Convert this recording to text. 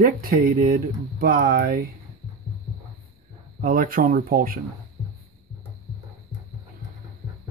Dictated by electron repulsion.